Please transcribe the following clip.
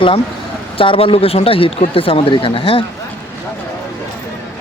চারবার লোকেশনটা হিট করতেছে আমাদের এখানে। হ্যাঁ।